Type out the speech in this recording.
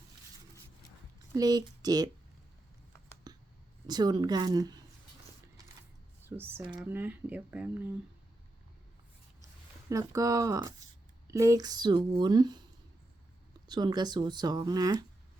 เลข7ชนกัน สูตร3นะ เดี๋ยวแป๊บนึง แล้วก็เลข0ชนกับสูตร2นะ